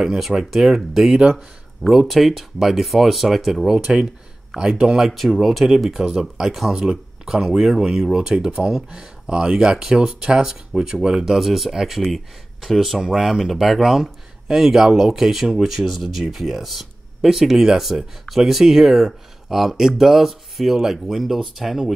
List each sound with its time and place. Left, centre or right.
0.0 s speech: centre
3.7 s speech: centre
6.7 s speech: centre